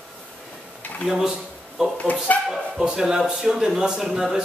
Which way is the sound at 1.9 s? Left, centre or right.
Left.